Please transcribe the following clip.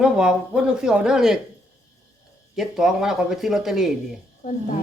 มาบอกว่าต้องซื้อเอาเด้อเลข72มาแล้วก็ไปซื้อลอตเตอรี่ดิ คนตาย